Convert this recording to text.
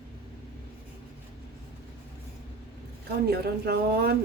ข้าวเหนียวร้อนๆ